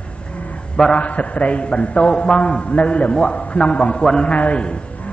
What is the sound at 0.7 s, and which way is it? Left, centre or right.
Speech, left.